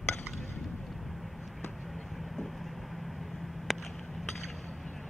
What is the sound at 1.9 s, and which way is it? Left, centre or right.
Vehicle, centre.